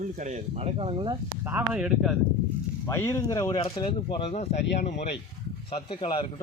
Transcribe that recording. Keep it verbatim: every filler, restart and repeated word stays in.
கிடையாது. மழை காலங்களில் தாகம் எடுக்காது. வயிறுங்கிற ஒரு இடத்துலேருந்து போகிறது தான் சரியான முறை. சத்துக்களாக இருக்கட்டும்.